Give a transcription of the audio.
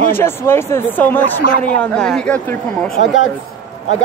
You just wasted so much money on that. I mean, he got 3 promotional cards. I got.